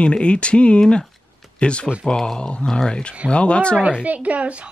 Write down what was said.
18 is football. All right. Well, that's all right. If it goes